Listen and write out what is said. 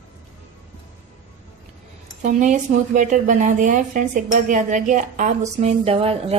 तो हमने ये स्मूथ बैटर बना दिया है। फ्रेंड्स, एक बात याद रखिए, आप उसमें